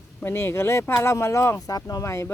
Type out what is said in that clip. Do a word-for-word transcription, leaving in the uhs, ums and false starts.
มื้อนี้ก็เลยพาเรามาลองสับหน่อไม้